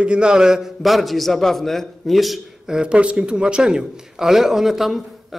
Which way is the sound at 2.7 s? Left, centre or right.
Centre.